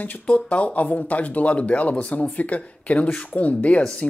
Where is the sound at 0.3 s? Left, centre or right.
Left.